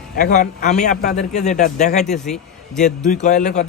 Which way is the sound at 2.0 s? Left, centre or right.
Centre.